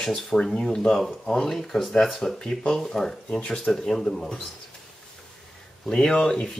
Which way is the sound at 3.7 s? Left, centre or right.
Centre.